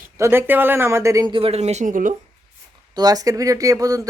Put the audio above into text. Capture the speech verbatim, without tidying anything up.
তো দেখতে পেলেন আমাদের ইনকিউবেটর মেশিনগুলো। তো আজকের ভিডিওটি এ পর্যন্ত।